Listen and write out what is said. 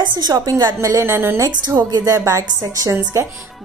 Shopping ಆದಮೇಲೆ ನಾನು next ಹೋಗಿದ್ದೆ ಬ್ಯಾಗ್ ಸೆಕ್ಷನ್ಸ್ಗೆ.